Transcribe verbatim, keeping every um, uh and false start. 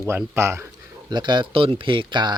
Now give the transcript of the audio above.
หวานป่า แล้วก็ต้นเพกา